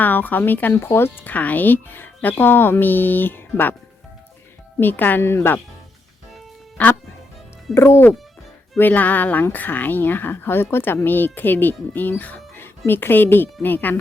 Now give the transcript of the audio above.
เขามีการโพสต์ขาย แล้วก็มี การแบบ อัพ รูป เวลาหลังขายอย่างเงี้ยค่ะ เขาก็จะมีเครดิตนี่ค่ะมีเครดิตในการ